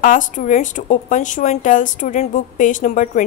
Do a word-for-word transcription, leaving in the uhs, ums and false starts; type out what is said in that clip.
Ask students to open show and tell student book page number twenty.